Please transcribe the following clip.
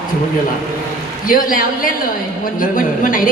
ถือว่าเยอะละ เยอะแล้วเล่นเลยวัน เล่นเลย วันไหนได้